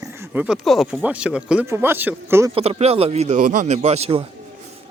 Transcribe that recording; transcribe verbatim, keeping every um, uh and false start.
Випадково побачила. Коли побачила, коли потрапляла в відео, вона не бачила.